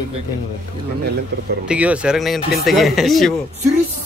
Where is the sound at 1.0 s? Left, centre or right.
Right.